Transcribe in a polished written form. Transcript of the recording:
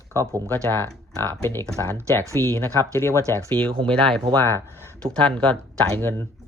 ก็ผมก็จะเป็นเอกสารแจกฟรีนะครับ จะเรียกว่าแจกฟรีก็คงไม่ได้ เพราะว่าทุกท่านก็จ่ายเงิน